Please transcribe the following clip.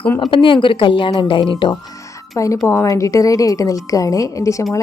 അപ്പം ഞങ്ങൾക്കൊരു കല്യാണം ഉണ്ടായിന് കേട്ടോ. അപ്പോൾ അതിന് പോകാൻ വേണ്ടിയിട്ട് റെഡി ആയിട്ട് നിൽക്കുകയാണ്. എന്റെ ഷമോളെ.